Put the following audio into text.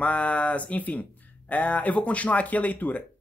Mas, enfim, eu vou continuar aqui a leitura.